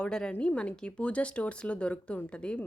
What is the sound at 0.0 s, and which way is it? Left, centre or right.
Speech, centre.